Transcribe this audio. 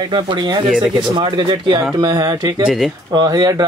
आइटमें पड़ी हैं, जैसे कि स्मार्ट गैजेट की आइटमें हैं, ठीक है जी जी, और हेयर।